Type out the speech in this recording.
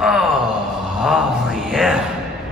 Oh, yeah.